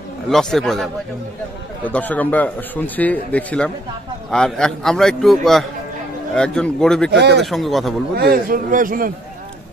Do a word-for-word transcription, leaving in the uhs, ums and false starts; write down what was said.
লসে পড়ে যাবে। তো দর্শক, আমরা শুনছি, দেখছিলাম, আর এক- আমরা একটু আহ, একজন গরু বিক্রেতাদের সঙ্গে কথা বলবো যে শুনেন।